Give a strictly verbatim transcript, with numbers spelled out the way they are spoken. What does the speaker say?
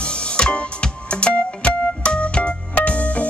(no speech)